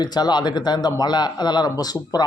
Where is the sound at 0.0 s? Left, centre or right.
Left.